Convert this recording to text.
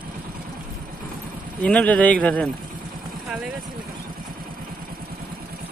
इन्हें दे दे एक दर्जन। खा लेगा छिलका।